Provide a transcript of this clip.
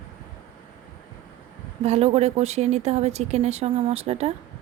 ভালো করে কষিয়ে নিতে হবে চিকেনের সঙ্গে মশলাটা।